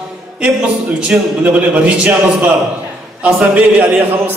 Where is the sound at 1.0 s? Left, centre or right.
Centre.